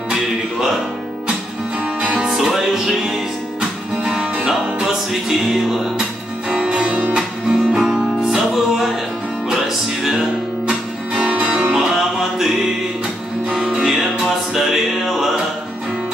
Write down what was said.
Берегла, свою жизнь нам посвятила, забывая про себя. Мама, ты не постарела.